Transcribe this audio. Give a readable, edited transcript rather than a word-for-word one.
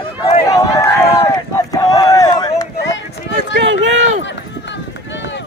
Let's go, Will!